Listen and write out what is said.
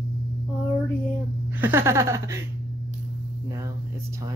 I already am. Now it's time.